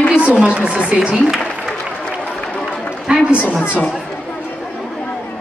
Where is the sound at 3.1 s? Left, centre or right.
Right.